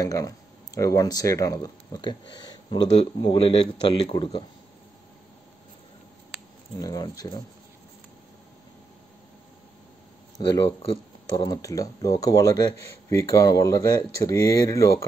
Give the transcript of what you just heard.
കാണാം. One സൈഡാണത്. Okay, നമ്മളത് മുകളിലേക്ക് തള്ളി കൊടുക്കുക. ഞാൻ കാണിച്ചു തരാം. ഇത് ലോക്ക് തുറന്നിട്ടില്ല. ലോക്ക് വളരെ വീക്കാണ്, വളരെ ചെറിയൊരു ലോക്കാണ്.